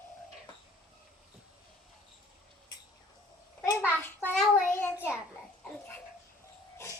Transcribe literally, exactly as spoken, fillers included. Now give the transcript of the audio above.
ওই বাস করা হয়ে গেছে আমার। আমি।